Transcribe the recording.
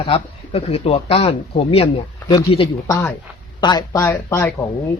นะครับ ก็คือตัวก้านโครเมียมเนี่ยเดิมทีจะอยู่ใต้ของ